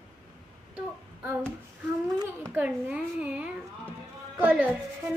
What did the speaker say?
तो अब हमें करना है कलर, है।